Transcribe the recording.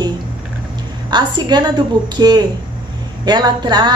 A Cigana do Buquê, ela traz